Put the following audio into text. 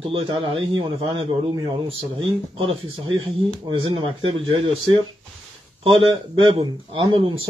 الله تعالى عليه ونفعنا بعلومه وعلوم الصالحين. قال في صحيحه، وما زلنا مع كتاب الجهاد والسير، قال: باب عمل.